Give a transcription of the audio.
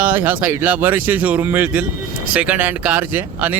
ह्या साईडला बरेचसे शोरूम मिळतील सेकंड हँड कारचे आणि.